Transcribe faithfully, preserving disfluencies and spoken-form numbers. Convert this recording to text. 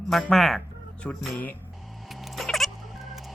มาก ๆ ชุดนี้